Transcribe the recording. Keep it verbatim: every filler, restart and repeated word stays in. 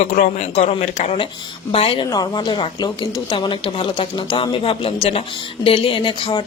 গরমে গরমের কারণে বাইরে নর্মালে রাখলেও কিন্তু তেমন একটা ভালো থাকে না। তো আমি ভাবলাম যে না, ডেলি এনে খাওয়া।